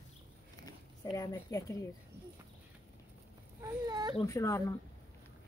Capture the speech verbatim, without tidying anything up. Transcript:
Selamet getiriyor. Komşularının.